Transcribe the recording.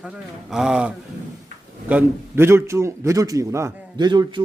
아, 그러니까 뇌졸중이구나. 뇌졸중.